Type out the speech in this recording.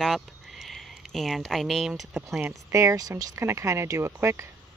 Up, and I named the plants there, so I'm just going to kind of do a quick